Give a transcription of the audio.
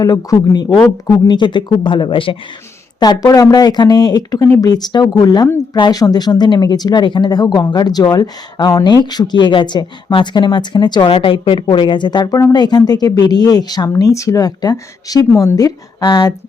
হলো ঘুগনি, ও ঘুগনি খেতে খুব ভালোবাসে। তারপর আমরা এখানে একটুখানি ব্রিজটাও ঘুরলাম, প্রায় সন্ধে সন্ধে নেমে গেছিলো। আর এখানে দেখো গঙ্গার জল অনেক শুকিয়ে গেছে, মাঝখানে মাঝখানে চড়া টাইপের পড়ে গেছে। তারপর আমরা এখান থেকে বেরিয়ে সামনেই ছিল একটা শিব মন্দির।